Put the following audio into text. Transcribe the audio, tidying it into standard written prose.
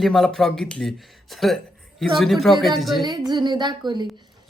मला फ्रॉक घेतली तर ही जुनी फ्रॉक आहे तिची. दाखवली, जुनी दाखवली.